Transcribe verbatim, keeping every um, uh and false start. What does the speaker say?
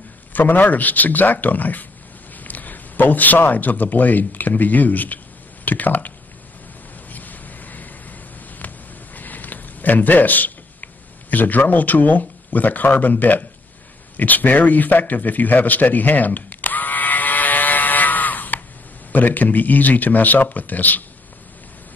from an artist's X-Acto knife. Both sides of the blade can be used to cut. And this is a Dremel tool with a carbon bit. It's very effective if you have a steady hand, but it can be easy to mess up with this.